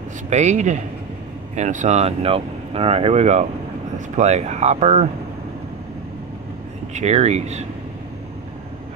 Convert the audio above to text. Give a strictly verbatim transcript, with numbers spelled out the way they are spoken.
Spade and a sun. Nope. All right, here we go. Let's play Hopper and Cherries.